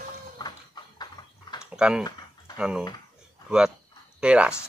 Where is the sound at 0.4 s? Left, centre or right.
Centre.